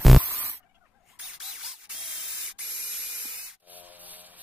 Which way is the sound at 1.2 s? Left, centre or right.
Centre.